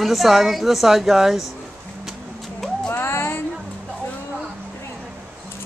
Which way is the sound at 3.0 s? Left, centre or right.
Left.